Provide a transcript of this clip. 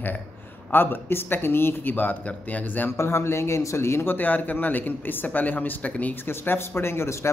है। अब इस टेक्निक की बात करते हैं। एग्जाम्पल हम लेंगे इंसुलिन को तैयार करना, लेकिन इससे पहले हम इस टेक्निक्स के स्टेप्स पढ़ेंगे और स्टेप।